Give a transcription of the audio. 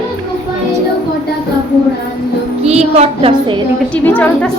কি করতেছে? এদিকে টিভি চলতেছে।